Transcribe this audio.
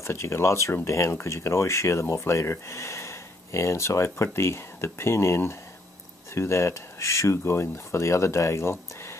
That you got lots of room to handle because you can always shear them off later. And so I put the pin in through that shoe going for the other diagonal.